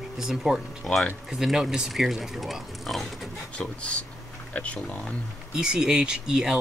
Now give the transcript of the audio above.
This is important. Why? Because the note disappears after a while. Oh, so it's Echelon? Echelon.